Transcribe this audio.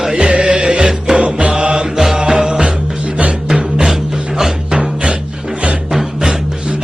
Yiğit kumandan.